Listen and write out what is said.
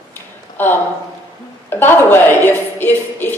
By the way, if